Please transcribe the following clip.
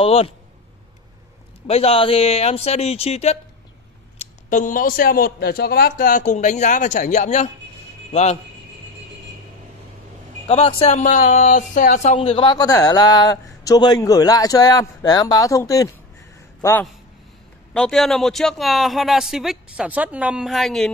Luôn. Bây giờ thì em sẽ đi chi tiết từng mẫu xe một để cho các bác cùng đánh giá và trải nghiệm nhé. Vâng. Các bác xem xe xong thì các bác có thể là chụp hình gửi lại cho em để em báo thông tin. Vâng. Đầu tiên là một chiếc Honda Civic sản xuất năm 2000.